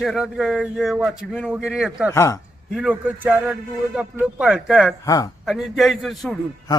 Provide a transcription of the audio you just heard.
शहरात हे वॉचमॅन वगैरे येतात, ही लोक 4-8 दिवस आपलं पाळतात आणि द्यायचं सोडून.